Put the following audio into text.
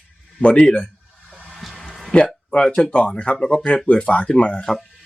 body เลย เนี่ยเชื่อมต่อนะครับ แล้วก็เปิดฝาขึ้นมาครับ